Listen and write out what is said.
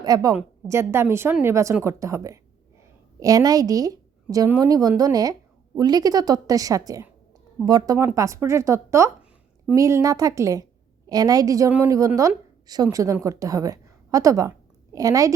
এবং Jeddah mission নির্বাচন করতে হবে। এনআইডি জন্ম নিবন্ধনে উল্লিখিত তথ্যের সাথে বর্তমান পাসপোর্টের তথ্য মিল না থাকলে এনআইডি জন্ম নিবন্ধন সংশোধন করতে হবে অথবা এনআইডি।